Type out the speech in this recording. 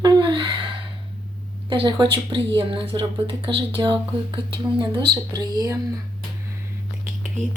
Каже, хочу приємно зробити. Каже, дякую, Катюня, дуже приємно. Такі квіти.